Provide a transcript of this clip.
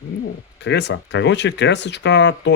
Ну, криса. Коротше, кесочка.